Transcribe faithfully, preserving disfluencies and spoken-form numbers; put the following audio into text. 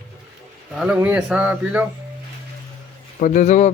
હાલો, હું અહીંયા ચા પી લઉં. બધું જુઓ.